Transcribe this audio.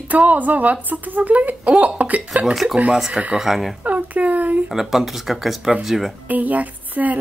To, zobacz, co to w ogóle jest? O, okej. To była tylko maska, kochanie. Okej. Ale pan Truskawka jest prawdziwy. Ja chcę.